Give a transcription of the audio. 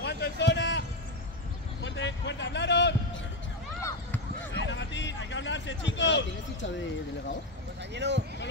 Aguanto en zona. Fuerte, fuerte, hablaros. Buena, Martín, hay que hablarse, chicos. ¿Tienes ficha de delegado?